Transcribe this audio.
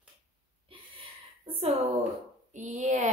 So yeah.